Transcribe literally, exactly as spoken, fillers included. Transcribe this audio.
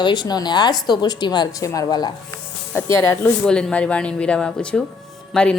વૈષ્ણવને. આ જ તો પુષ્ટિ માર્ગ છે મારા વાલા. અત્યારે આટલું જ બોલીને મારી વાણીને વિરામ આપું છું. મારી.